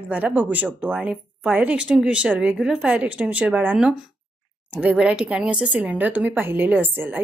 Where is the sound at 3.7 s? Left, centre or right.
Centre.